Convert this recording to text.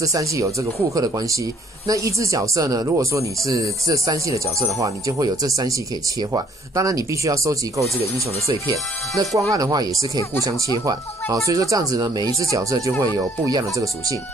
这三系有这个互克的关系。那一只角色呢，如果说你是这三系的角色的话，你就会有这三系可以切换。当然，你必须要收集够这个英雄的碎片。那光暗的话也是可以互相切换啊。所以说这样子呢，每一只角色就会有不一样的这个属性。